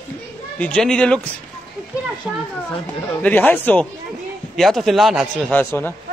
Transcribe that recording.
Die Jenny Deluxe. Ne, die heißt so. Die hat doch den Laden, hat sie das heißt so, ne?